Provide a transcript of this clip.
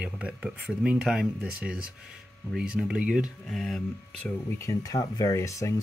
Up a bit, but for the meantime, this is reasonably good. So we can tap various things.